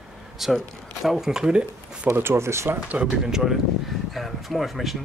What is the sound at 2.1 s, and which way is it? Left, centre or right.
Speech, right.